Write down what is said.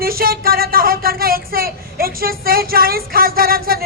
निषेध करत आहोत, कारण का 146 खासदारांचा.